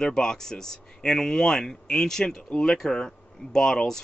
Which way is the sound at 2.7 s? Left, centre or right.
Centre.